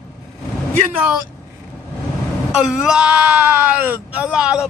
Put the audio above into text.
You know, a lot of